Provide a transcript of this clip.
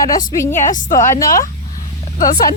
Las Piñas to ano? To San